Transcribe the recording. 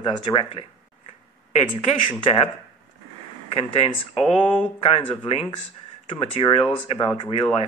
Us directly. Education tab contains all kinds of links to materials about real-life.